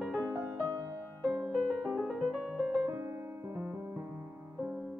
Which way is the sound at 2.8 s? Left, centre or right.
Right.